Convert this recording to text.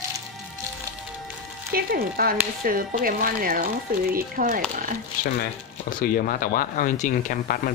คิดถึงตอนซื้อโปเกมอนเนี่ยเราต้องซื้ออีกเท่าไหร่วะ ใช่ไหมเราซื้อเยอะมากแต่ว่าเอาจริงๆแคมปัสมัน